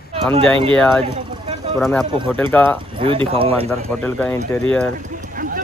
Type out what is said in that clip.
हम जाएंगे आज पूरा, मैं आपको होटल का व्यू दिखाऊंगा अंदर, होटल का इंटीरियर।